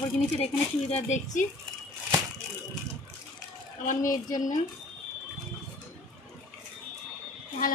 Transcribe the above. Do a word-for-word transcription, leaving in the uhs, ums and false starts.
কিনেছি। এখানে চুড়িদার দেখছি আমার মেয়ের জন্য। ভালো।